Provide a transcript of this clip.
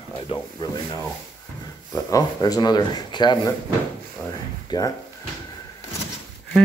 I don't really know. But oh, there's another cabinet that I got.